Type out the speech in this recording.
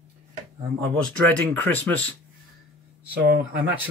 I was dreading Christmas, so I'm actually